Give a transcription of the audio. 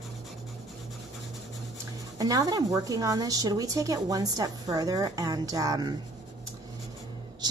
And now that I'm working on this, should we take it one step further and should